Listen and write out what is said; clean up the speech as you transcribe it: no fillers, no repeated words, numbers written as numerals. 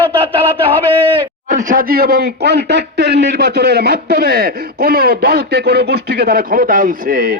চালাতে হবে। সাজি এবং কন্ট্রাক্টের নির্বাচনের মাধ্যমে কোন দলকে, কোন গোষ্ঠীকে তারা ক্ষমতা আনছে।